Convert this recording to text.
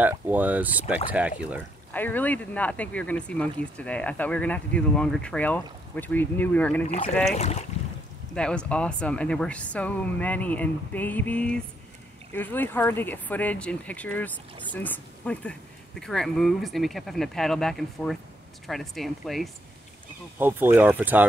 That was spectacular. I really did not think we were going to see monkeys today. I thought we were going to have to do the longer trail, which we knew we weren't going to do today. That was awesome. And there were so many and babies. It was really hard to get footage and pictures since like the current moves, and we kept having to paddle back and forth to try to stay in place. Hopefully our photographer